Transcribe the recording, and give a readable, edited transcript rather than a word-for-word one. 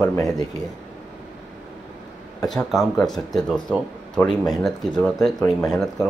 में है। देखिए अच्छा काम कर सकते हैं दोस्तों, थोड़ी मेहनत की ज़रूरत है, थोड़ी मेहनत करो।